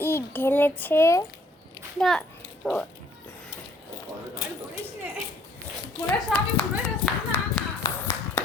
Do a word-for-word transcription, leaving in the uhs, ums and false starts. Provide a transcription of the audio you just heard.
ইট ঢেলেছে না। সবই।